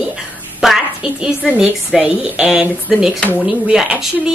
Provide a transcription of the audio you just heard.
But it is the next day and it's the next morning. We are actually